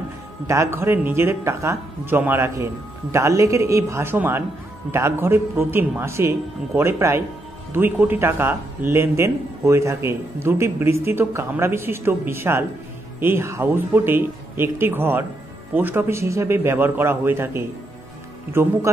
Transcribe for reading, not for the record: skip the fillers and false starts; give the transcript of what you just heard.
ডাকঘরে নিজেদের টাকা জমা রাখেন। ডাল লেকের এই ভাসমান ডাকঘরে প্রতি মাসে গড়ে প্রায় 2 কোটি টাকা লেনদেন হয়ে থাকে। দুটি বিস্তৃত কামরা বিশিষ্ট বিশাল এই হাউসবোটে একটি ঘর পোস্ট অফিস হিসেবে ব্যবহার করা হয়ে থাকে। জম্মু।